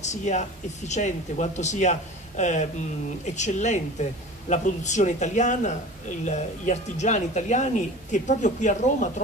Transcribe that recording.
Sia efficiente, quanto sia eccellente la produzione italiana, gli artigiani italiani che proprio qui a Roma.